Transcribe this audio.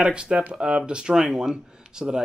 Step of destroying one so that I